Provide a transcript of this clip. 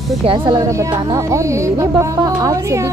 तो कैसा लग रहा बताना। और मेरे बप्पा आज सभी।